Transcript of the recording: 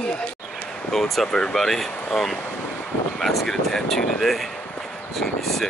Oh, what's up, everybody? I'm about to get a tattoo today. It's gonna be sick.